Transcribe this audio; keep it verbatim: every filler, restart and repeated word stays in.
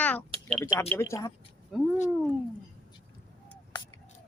อย่าไปจับอย่าไปจับอืม